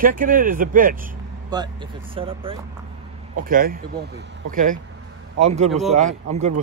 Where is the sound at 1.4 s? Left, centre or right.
Centre.